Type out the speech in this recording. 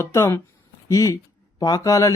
మొత్తం ఈ పాకాల.